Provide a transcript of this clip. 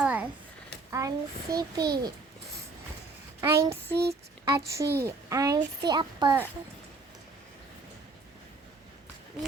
I'm see peace. I'm see a tree. I'm see a bird.